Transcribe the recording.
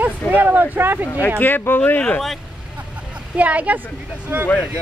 We had a little traffic jam. I can't believe it. Yeah, I guess.